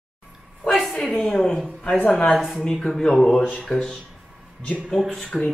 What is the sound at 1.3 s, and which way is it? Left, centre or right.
A woman's voice, centre.